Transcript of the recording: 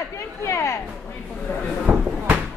Pięknie!